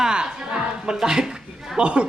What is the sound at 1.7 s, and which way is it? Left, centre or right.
Speech, right.